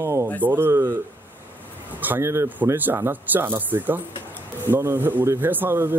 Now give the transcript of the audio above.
너를 강의를 보내지 않았지 않았을까? 너는 우리 회사를.